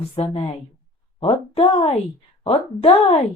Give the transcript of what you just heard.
За нею. Отдай, отдай!